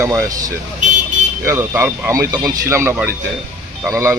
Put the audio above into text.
আমার এসছে, ঠিক আছে। আমি তখন ছিলাম না বাড়িতে, তা নাহলে আমি।